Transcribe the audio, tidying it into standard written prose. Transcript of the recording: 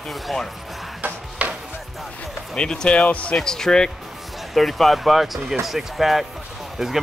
Through the corner. Ninja Tail, 6 trick, 35 bucks, and you get a 6-pack. This is gonna